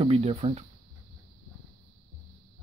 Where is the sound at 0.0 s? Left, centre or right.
Right.